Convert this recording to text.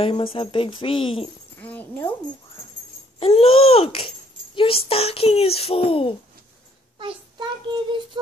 You must have big feet. I know. And look! Your stocking is full. My stocking is full.